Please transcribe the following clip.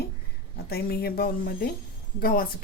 आता मी हे बाउलमध्ये गव्हाचं.